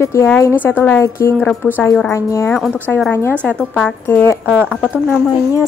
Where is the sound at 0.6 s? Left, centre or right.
Left.